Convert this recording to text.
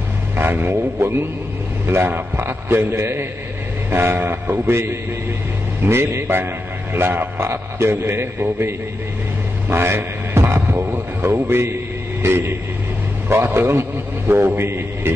Ngũ uẩn là pháp chân đế hữu vi, niết bàn là pháp chân đế vô vi. Pháp hữu vi thì có tướng, vô vi thì.